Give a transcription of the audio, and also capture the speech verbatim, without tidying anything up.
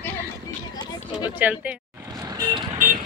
तो चलते हैं।